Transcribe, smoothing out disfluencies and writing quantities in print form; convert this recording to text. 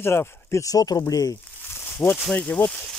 Литров 500 рублей. Вот, смотрите, вот.